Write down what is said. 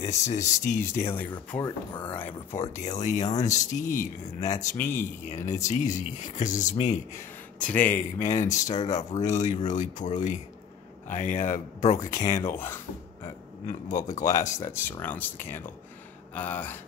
This is Steve's Daily Report, where I report daily on Steve, and that's me, and it's easy because it's me. Today, man, started off really, really poorly. I broke a candle, well, the glass that surrounds the candle.